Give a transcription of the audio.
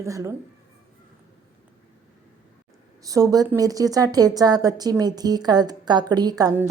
घालून. सोबत मिरचीचा ठेचा, कच्ची मेथी, काकडी, कांदा.